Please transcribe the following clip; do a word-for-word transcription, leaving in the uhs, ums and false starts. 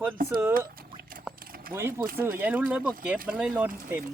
คนซื้อ บุยผู้ซื้อยายรุ่นเลยบ่เก็บมันเลยหล่นเต็ม